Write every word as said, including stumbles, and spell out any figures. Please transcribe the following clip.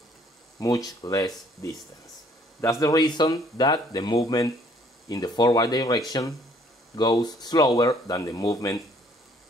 Much less distance. That's the reason that the movement in the forward direction goes slower than the movement.